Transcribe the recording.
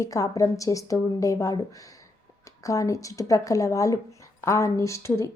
కాపురం చేస్తూ ఉండేవాడు. కానీ చుట్టుప్రక్కల వాళ్ళు ఆ నిష్ఠురి.